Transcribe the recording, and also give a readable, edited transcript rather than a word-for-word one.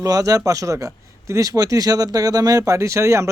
16,500 টাকা। 30-35 হাজার টাকা দামের পাটি শাড়ি আমরা।